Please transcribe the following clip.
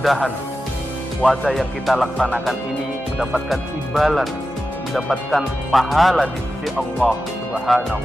Mudah-mudahan puasa yang kita laksanakan ini mendapatkan imbalan, mendapatkan pahala di sisi Allah Subhanahu.